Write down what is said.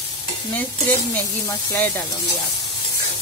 मैं सिर्फ मैगी मसाला ही डालूंगी। आप।